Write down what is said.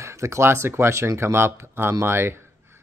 The classic question come up on my